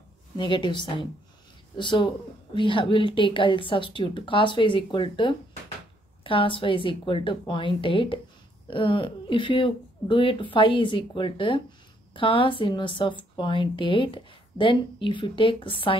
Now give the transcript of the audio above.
Negative sign. So we will take, I'll substitute cos phi is equal to 0.8. If you do it, phi is equal to cos inverse of 0.8. Then if you take sine